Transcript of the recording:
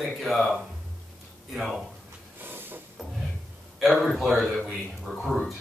Think, every player that we recruit.